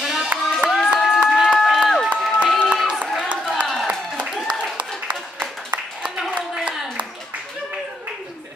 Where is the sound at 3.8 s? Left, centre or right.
Right.